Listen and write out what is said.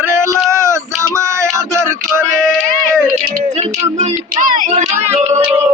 লো জামাই আদর করে। জামাই।